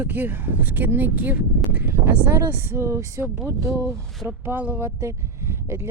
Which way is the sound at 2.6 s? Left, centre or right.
Right.